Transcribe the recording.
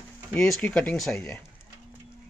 ये इसकी cutting size है।